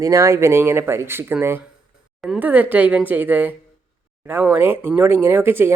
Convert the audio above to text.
എന്തിനാ ഇവനെ ഇങ്ങനെ പരീക്ഷിക്കുന്നേ? എന്ത് തെറ്റാ ഇവൻ ചെയ്തേ? എടാ മോനെ, നിന്നോട് ഇങ്ങനെയൊക്കെ ചെയ്യാൻ.